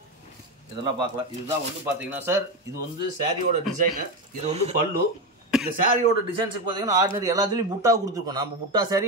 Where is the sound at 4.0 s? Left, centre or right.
Right.